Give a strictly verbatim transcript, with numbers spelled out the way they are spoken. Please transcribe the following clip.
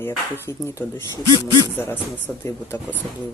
Як вихідні, то дощі, тому зараз на садибу так особливо.